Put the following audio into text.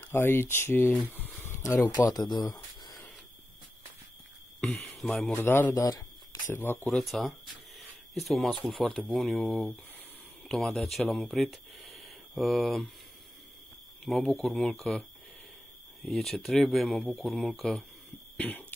Aici are o pată de mai murdară, dar se va curăța. Este un mascul foarte bun, eu tocmai de aceea l-am oprit. Mă bucur mult că e ce trebuie, mă bucur mult că